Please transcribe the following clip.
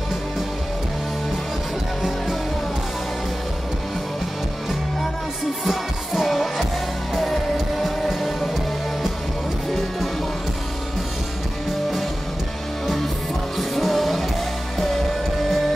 And clever and wise. And I say fuck forever, if you don't mind. I'm fucked forever.